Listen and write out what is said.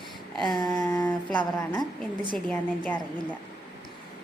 ഫ്ലവറാണ്. എന്ത് ചെടിയാണെന്ന് എനിക്കറിയില്ല.